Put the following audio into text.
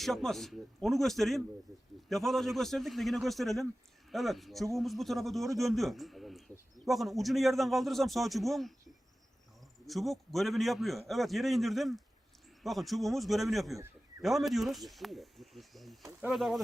Yapmaz. Onu göstereyim. Defalarca gösterdik de yine gösterelim. Evet, çubuğumuz bu tarafa doğru döndü. Bakın ucunu yerden kaldırırsam sağ çubuğun, çubuk görevini yapmıyor. Evet, yere indirdim. Bakın çubuğumuz görevini yapıyor. Devam ediyoruz. Evet arkadaşlar.